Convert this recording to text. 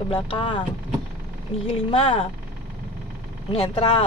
Ke belakang. Gigi 5 netral.